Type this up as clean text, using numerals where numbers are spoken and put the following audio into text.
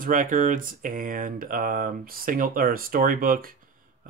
Records and single or storybook.